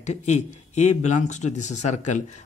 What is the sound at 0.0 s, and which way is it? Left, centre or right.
Speech, left.